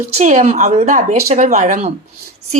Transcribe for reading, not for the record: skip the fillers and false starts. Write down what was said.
തീർച്ചയായും അവളുടെ അപേക്ഷകൾ വഴങ്ങും.